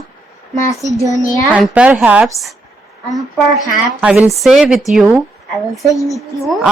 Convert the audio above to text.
Macedonia, and perhaps and perhaps I will say with you I will say with you.